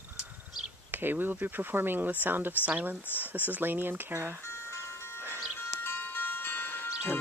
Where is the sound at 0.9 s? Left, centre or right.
Right.